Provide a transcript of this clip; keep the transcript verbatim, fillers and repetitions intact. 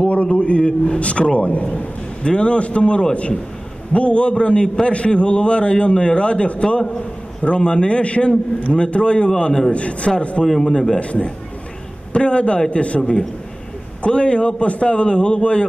Бороду і скроні. В дев'яностому році був обраний перший голова районної ради, хто? Романишин Дмитро Іванович, царство йому небесне. Пригадайте собі, коли його поставили головою